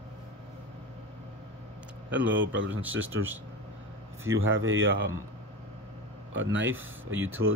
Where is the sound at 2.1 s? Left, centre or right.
Centre.